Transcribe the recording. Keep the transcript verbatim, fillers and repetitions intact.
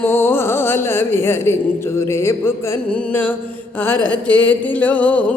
మోహాల విహరించు రేపు కన్నా అరచేతిలో.